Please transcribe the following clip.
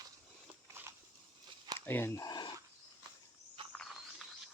Ayan.